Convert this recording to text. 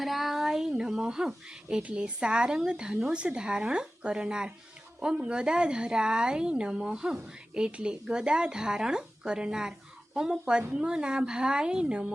નમઃ એટલે સારંગ ધનુષ ધારણ કરનાર. ઓમ ગદાધરાય નમઃ એટલે ગદા ધારણ કરનાર. ઓમ પદ્મનાભાય નમઃ.